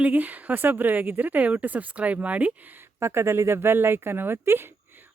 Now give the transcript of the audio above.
ಅಲ್ಲಿಗೆ ಹೊಸಬ್ರು ಆಗಿದ್ದರೆ ದಯವಿಟ್ಟು ಸಬ್ಸ್ಕ್ರೈಬ್ ಮಾಡಿ, ಪಕ್ಕದಲ್ಲಿದ್ದ ಬೆಲ್ ಐಕನ್ ಒತ್ತಿ.